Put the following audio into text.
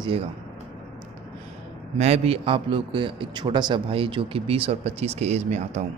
कीजिएगा। मैं भी आप लोग के एक छोटा सा भाई जो कि 20 और 25 के एज में आता हूँ।